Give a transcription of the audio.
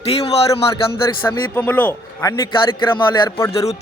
Team వారు మనకందరికి సమీపంలో అన్ని కార్యక్రమాలు ఏర్పాటు జరుగుతుంది.